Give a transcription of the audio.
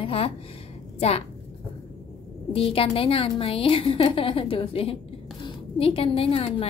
นะคะ จะ ดีกันได้นานไหม ดูสิ ดีกันได้นานไหม